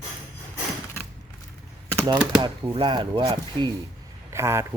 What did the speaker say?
น้องทาทูล่าหรือว่าพี่ทาทู